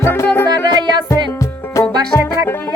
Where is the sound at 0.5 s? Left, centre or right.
Right.